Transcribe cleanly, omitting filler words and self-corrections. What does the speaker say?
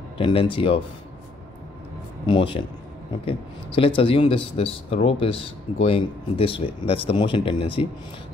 Tendency of motion. Okay, so let's assume this rope is going this way. That's the motion tendency.